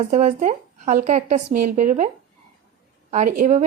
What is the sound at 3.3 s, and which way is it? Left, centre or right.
Speech, right.